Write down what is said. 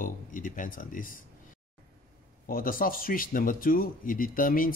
It depends on this. For the Softswitch number 2, it determines